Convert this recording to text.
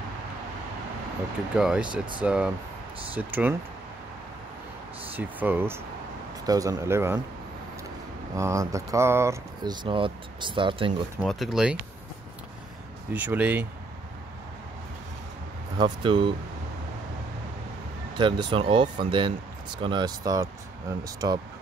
Okay guys, it's Citroen C4 2011. The car is not starting automatically. Usually I have to turn this one off and then it's gonna start and stop.